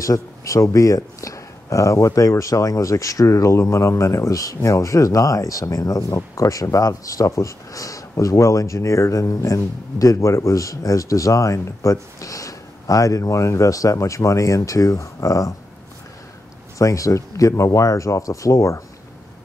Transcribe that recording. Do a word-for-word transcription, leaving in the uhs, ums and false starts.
It, so be it. Uh, what they were selling was extruded aluminum, and it was, you know, it was just nice. I mean, no, no question about it. The stuff was, was well engineered and, and did what it was as designed. But I didn't want to invest that much money into uh, things to get my wires off the floor.